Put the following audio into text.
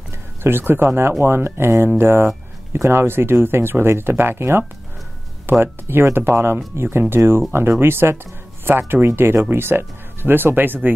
So just click on that one, and you can obviously do things related to backing up, but here at the bottom you can do under reset, factory data reset. So this will basically